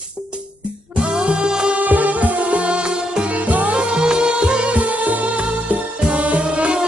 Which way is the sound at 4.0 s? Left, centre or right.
Right.